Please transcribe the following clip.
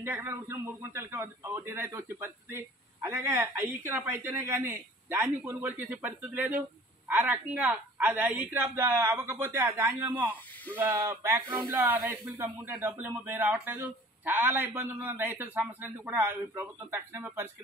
2 ఎకరాలు వచ్చిన 3 గుంటలకి వడ్డీ రైతు వచ్చే పరిస్థితి. అలాగే ఈ క్రాప్ అయితేనే కానీ ధాన్యం కొనుగోలు చేసే పరిస్థితి లేదు. ఆ రకంగా అది ఈ క్రాప్ అవ్వకపోతే ఆ ధాన్యమేమో బ్యాక్గ్రౌండ్లో రైస్ మిల్కి అమ్ముకుంటే డబ్బులేమో వేరే రావట్లేదు. చాలా ఇబ్బందులు ఉన్న రైతుల సమస్యలన్నీ కూడా ఈ ప్రభుత్వం తక్షణమే పరిష్కరించాలి.